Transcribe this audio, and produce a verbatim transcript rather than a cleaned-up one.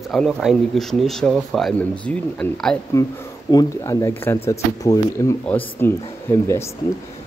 Auch noch einige Schneeschauer, vor allem im Süden, an den Alpen und an der Grenze zu Polen im Osten. Im Westen.